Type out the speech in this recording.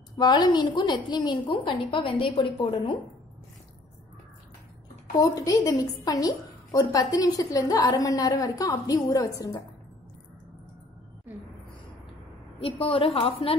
வாழை மீனுக்கும் நெத்திலி மீனுக்கும் கண்டிப்பாக வெந்தய பொடி போடணும். போட்டுட்டு இதை மிக்ஸ் பண்ணி ஒரு 10 நிமிஷத்துலேருந்து அரை மணி நேரம் வரைக்கும் அப்படியே ஊற வச்சிருங்க. இப்போ ஒரு half an hour.